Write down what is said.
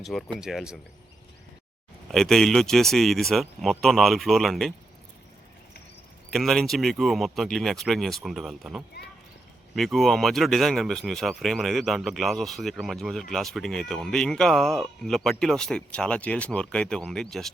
Work చేయాల్సింది. అయితే ఇల్లు వచ్చేసి ఇది సార్, మొత్తం 4 ఫ్లోర్లు అండి. కింద నుంచి మీకు మొత్తం క్లీన్ ఎక్స్ప్లెయిన్ చేసుకుంటూ వెళ్తాను. మీకు ఆ మధ్యలో డిజైన్ కనిపిస్తుంది చూసా, ఫ్రేమ్ అనేది, దాంట్లో గ్లాస్ వస్తుంది. ఇక్కడ మధ్య మధ్యలో గ్లాస్ ఫిట్టింగ్ అయితే ఉంది. ఇంకా ఇందులో పట్టీలు వస్తాయి, చాలా చేయాల్సిన వర్క్ అయితే ఉంది. జస్ట్.